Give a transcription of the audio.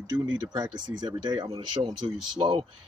Do need to practice these every day. I'm going to show them to you slow.